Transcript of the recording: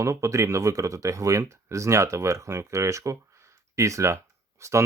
Потрібно викрутити гвинт, зняти верхню кришку. Після